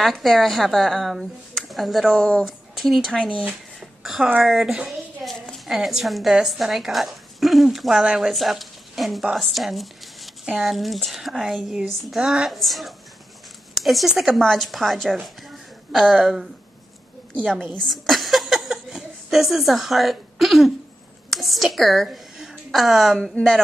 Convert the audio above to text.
Back there I have a little teeny tiny card, and it's from this that I got while I was up in Boston, and I used that. It's just like a Mod Podge of yummies. This is a heart sticker metal.